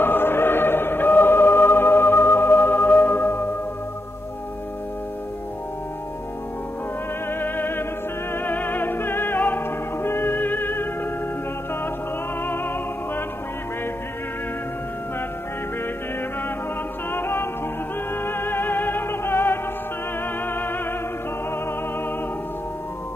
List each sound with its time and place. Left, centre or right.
0.0 s music: left
7.2 s music: left
12.4 s music: left
17.1 s music: left